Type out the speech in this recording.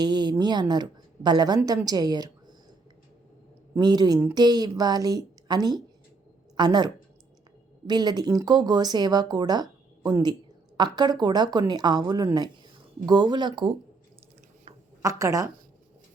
ఏమీ అనరు, బలవంతం చేయరు. మీరు ఇంతే ఇవ్వాలి అని అనరు. వీళ్ళది ఇంకో గోసేవ కూడా ఉంది. అక్కడ కూడా కొన్ని ఆవులు ఉన్నాయి. గోవులకు అక్కడ.